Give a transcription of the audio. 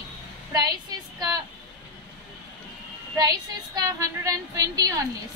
Price इसका 120 only.